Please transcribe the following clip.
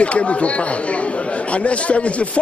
They came into power. And then 74.